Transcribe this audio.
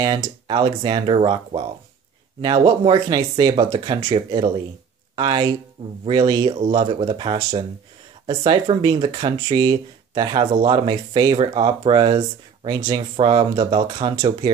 And Alexander Rockwell. Now, what more can I say about the country of Italy? I really love it with a passion. Aside from being the country that has a lot of my favorite operas, ranging from the bel canto period.